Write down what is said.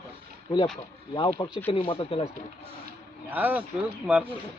ಹುಲಿಯಪ್ಪ, ಯಾವ ಪಕ್ಷಕ್ಕೆ ನೀವು ಮತ ಚಲಾಯಿಸ್ತೀರಿ? ಯಾವ ಮಾಡ್ತಾರೆ.